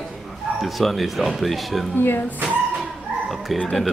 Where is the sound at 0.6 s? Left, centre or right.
Centre.